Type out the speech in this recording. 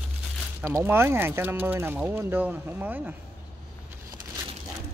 Là mẫu mới nha, 150 nè, mẫu Indo nè, mẫu mới nè.